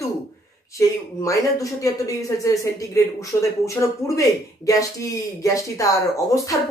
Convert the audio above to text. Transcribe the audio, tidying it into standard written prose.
সেই -273 degree Celsius centigrade উষ্ণতায় পৌঁছানোর পূর্বেই গ্যাসটি তার অবস্থার